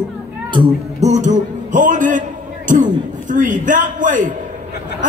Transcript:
Two, boo, hold it. 2, 3, that way.